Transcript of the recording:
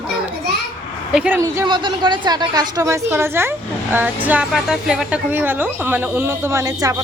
এখানে নিজের মতন করে চাটা কাস্টমাইজ করা যায়। চা পাতার ফ্লেভারটা খুবই ভালো, মানে উন্নত মানের চা পাতা।